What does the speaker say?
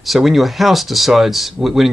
So when your house decides, when